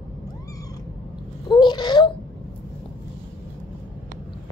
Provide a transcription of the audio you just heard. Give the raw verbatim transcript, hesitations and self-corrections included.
Meow.